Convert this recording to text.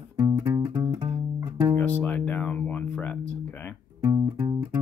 You gotta slide down one fret, okay?